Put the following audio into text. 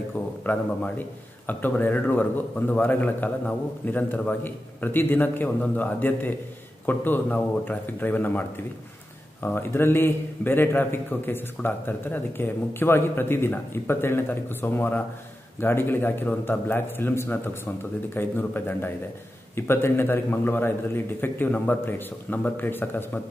ಪ್ರಾರಂಭ ಮಾಡಿ ಅಕ್ಟೋಬರ್ 2ರವರೆಗೂ ಒಂದು ವಾರಗಳ ಕಾಲ ನಾವು ನಿರಂತರವಾಗಿ ಪ್ರತಿದಿನಕ್ಕೆ ಒಂದೊಂದು ಆದ್ಯತೆ ಕೊಟ್ಟು ನಾವು ಟ್ರಾಫಿಕ್ ಡ್ರೈವನ್ನು ಮಾಡ್ತೀವಿ. ಇದರಲ್ಲಿ ಬೇರೆ ಟ್ರಾಫಿಕ್ ಕೇಸಸ್ ಕೂಡ ಆಗ್ತಾ ಇರ್ತಾರೆ. ಅದಕ್ಕೆ ಮುಖ್ಯವಾಗಿ ಪ್ರತಿದಿನ 27ನೇ ತಾರೀಕು ಸೋಮವಾರ ಗಾಡಿಗಳಿಗೆ ಹಾಕಿರುವಂಥ ಬ್ಲ್ಯಾಕ್ ಫಿಲ್ಮ್ಸನ್ನ ತೆಗೆಸುವಂಥದ್ದು, ಇದಕ್ಕೆ 500 ರೂಪಾಯಿ ದಂಡ ಇದೆ. 28ನೇ ತಾರೀಕು ಮಂಗಳವಾರ ಇದರಲ್ಲಿ defective number plates ಅಕಸ್ಮಾತ್.